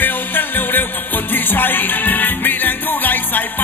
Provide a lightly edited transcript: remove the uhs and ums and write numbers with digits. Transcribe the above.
เร็วเต้นเร็วๆกับคนที่ใช่ มีแรงเท่าไรใส่ไป